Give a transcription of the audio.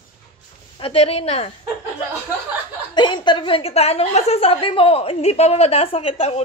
Ate Rina, ano? Interview kita. Anong masasabi mo? Hindi pa ba nasakit ang ulo?